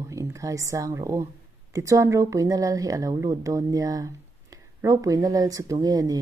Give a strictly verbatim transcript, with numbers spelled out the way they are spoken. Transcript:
Inkhai sang rawh u. Tichuan ropuina lal hi a lo lut dawn nia. Ropuina lal chu tunge ni?